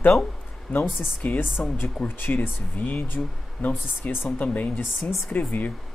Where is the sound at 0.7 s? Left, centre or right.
Left.